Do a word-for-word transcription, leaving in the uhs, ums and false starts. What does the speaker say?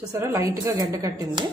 చూసారా, లైట్గా గడ్డ కట్టింది.